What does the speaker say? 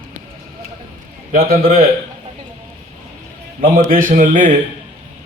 ಯಾಕಂದರೆ ನಮ್ಮ ದೇಶದಲ್ಲಿ.